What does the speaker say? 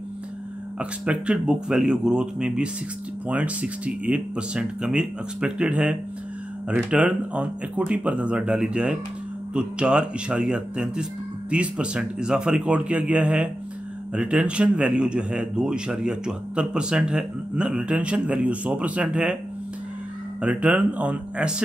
Expected book value growth में भी 6.68% कमी एक्सपेक्टेड है। Return on equity पर नज़र डाली जाए तो 4.33% इजाफा रिकॉर्ड किया गया है। रिटेंशन वैल्यू जो है 2.74% है, retention value 100% है। Return on asset.